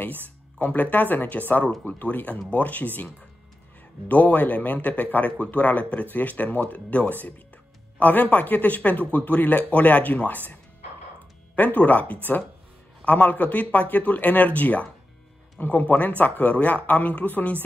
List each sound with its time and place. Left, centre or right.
0.6 s a man's voice: left